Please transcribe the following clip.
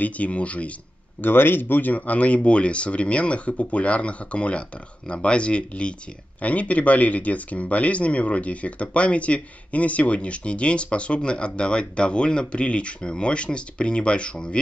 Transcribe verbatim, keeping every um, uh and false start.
Ему жизнь. Говорить будем о наиболее современных и популярных аккумуляторах на базе лития. Они переболели детскими болезнями вроде эффекта памяти и на сегодняшний день способны отдавать довольно приличную мощность при небольшом весе.